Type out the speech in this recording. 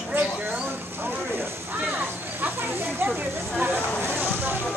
Hey, Carolyn, how are you?